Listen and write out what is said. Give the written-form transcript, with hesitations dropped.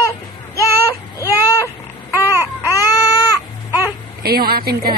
Eh, yung akin ka.